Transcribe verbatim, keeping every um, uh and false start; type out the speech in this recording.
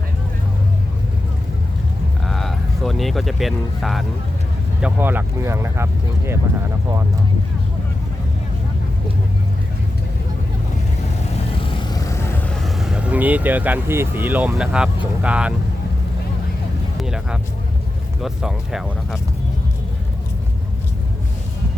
อ่าโซนนี้ก็จะเป็นศาล เจ้าพ่อหลักเมืองนะครับกรุงเทพมหานครเนาะ เดี๋ยวพรุ่งนี้เจอกันที่สีลมนะครับ สงกรานต์ นี่แหละครับ รถสองแถวนะครับ